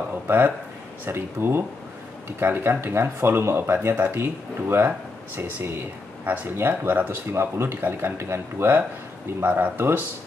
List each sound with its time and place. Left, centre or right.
1.0 s speech: right